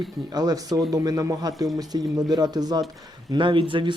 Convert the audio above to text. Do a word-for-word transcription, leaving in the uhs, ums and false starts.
Але все одно ми намагатимемося їм надирати зад навіть за.